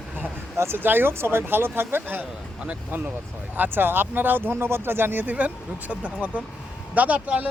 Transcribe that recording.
আচ্ছা, যাই হোক, সবাই ভালো থাকবেন। হ্যাঁ, অনেক ধন্যবাদ সবাই। আচ্ছা, আপনারাও ধন্যবাদটা জানিয়ে দিবেন রূপসাদার মতন। দাদা তাহলে।